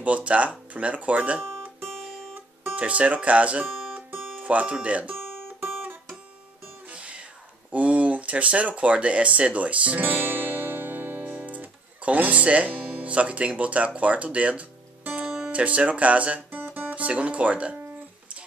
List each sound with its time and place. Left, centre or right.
0.0 s speech: right
2.7 s speech: right
5.6 s guitar: right
6.9 s music: right
7.7 s speech: right
9.9 s music: right
11.2 s guitar: right
15.4 s speech: right
16.9 s speech: right